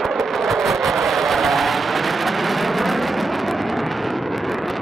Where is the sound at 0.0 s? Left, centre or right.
Centre.